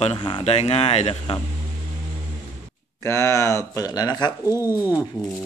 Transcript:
ค้นหาได้ง่ายนะครับ ก็เปิดแล้วนะครับ อู้หู